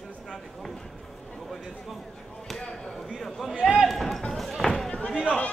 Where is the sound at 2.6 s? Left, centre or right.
Centre.